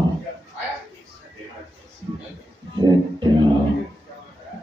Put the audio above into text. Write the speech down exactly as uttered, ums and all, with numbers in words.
Sit down.